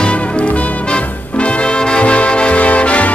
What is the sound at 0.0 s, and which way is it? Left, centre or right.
Music, left.